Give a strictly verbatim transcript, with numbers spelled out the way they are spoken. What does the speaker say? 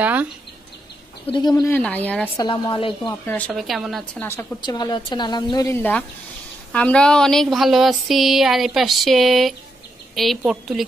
ওদিকে মনে হয় নাই। আর আসসালামু আলাইকুম, আপনারা সবাই কেমন আছেন? আশা করছি ভালো আছেন। আলহামদুলিল্লাহ আমরা অনেক ভালো আছি। আর এপাশে এই পর্তুলিকা।